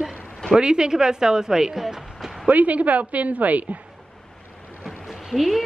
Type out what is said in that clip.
What do you think about Stella's weight? Good. What do you think about Finn's weight? He